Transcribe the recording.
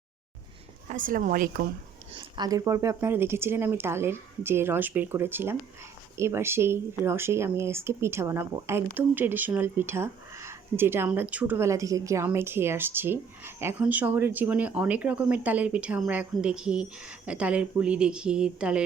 আসসালামু আলাইকুম। আগের পর্বে আপনারা দেখেছিলেন আমি তালের যে রস বের করেছিলাম, এবার সেই রসেই আমি আজকে পিঠা বানাবো। একদম ট্রেডিশনাল পিঠা, যেটা আমরা ছোটোবেলা থেকে গ্রামে খেয়ে আসছি। এখন শহরের জীবনে অনেক রকমের তালের পিঠা আমরা এখন দেখি, তালের পুলি দেখি, তালের।